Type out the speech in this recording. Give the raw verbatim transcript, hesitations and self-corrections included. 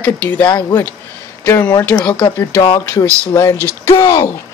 Could do that, I would. During winter, hook up your dog to a sled and just go!